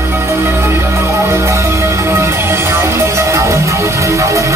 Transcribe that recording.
(no speech)